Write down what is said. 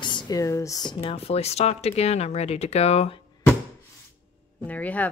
Is now fully stocked again. I'm ready to go. And there you have it.